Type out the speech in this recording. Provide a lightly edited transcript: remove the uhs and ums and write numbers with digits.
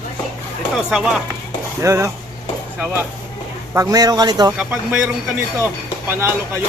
Ito, sawa. Ayun, no? Sawa. Pag meron ka nito, Kapag mayroon ka nito, panalo kayo.